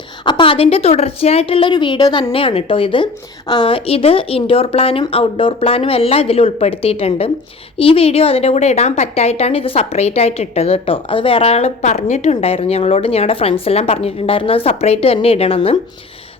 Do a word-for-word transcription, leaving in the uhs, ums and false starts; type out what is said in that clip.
അപ്പോൾ അതിന്റെ തുടർച്ചയായിട്ടുള്ളൊരു വീഡിയോ തന്നെയാണ് കേട്ടോ ഇത്. ആ, ഇത് ഇൻഡോർ പ്ലാനും ഔട്ട്ഡോർ പ്ലാനും എല്ലാം ഇതിൽ ഉൾപ്പെടുത്തിയിട്ടുണ്ട്. ഈ വീഡിയോ അതിന്റെ കൂടെ ഇടാൻ പറ്റായിട്ടാണ് ഇത് സെപ്പറേറ്റ് ആയിട്ട് ഇട്ടത് കേട്ടോ. അത് വേറെ ആൾ പറഞ്ഞിട്ടുണ്ടായിരുന്നു ഞങ്ങളോട്, ഞങ്ങളുടെ ഫ്രണ്ട്സ് എല്ലാം പറഞ്ഞിട്ടുണ്ടായിരുന്നു അത് സെപ്പറേറ്റ് തന്നെ ഇടണമെന്ന്.